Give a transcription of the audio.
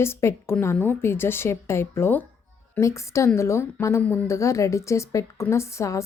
చేసి పెట్టుకున్నాను pizza shape టైప్లో. నెక్స్ట్ అందులో మనం ముందుగా రెడీ చేసి పెట్టుకున్న సాస్.